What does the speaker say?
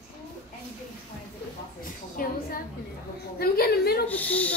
Yeah, what's happening? Let me get in the middle between.